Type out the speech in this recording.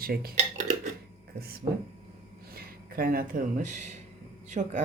Kısmı kaynatılmış. Çok.